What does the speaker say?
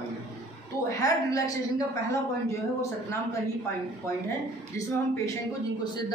तो head relaxation का पहला पॉइंट जो है वो सतनाम का ही पॉइंट है, जिसमें हम पेशेंट को जिनको सिर